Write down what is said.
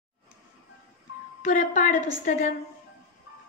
പുറപ്പാട് പുസ്തകം.